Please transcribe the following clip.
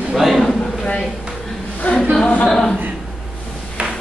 Right? Right.